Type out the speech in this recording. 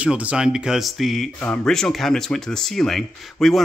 Design because the original cabinets went to the ceiling. We went